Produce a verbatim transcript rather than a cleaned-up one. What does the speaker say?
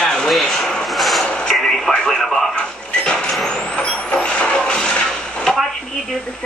I wish. Enemy spy plane above. Watch me do the